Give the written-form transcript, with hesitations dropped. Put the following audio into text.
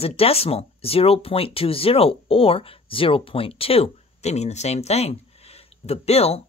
A decimal, 0.20 or 0.2. They mean the same thing. The bill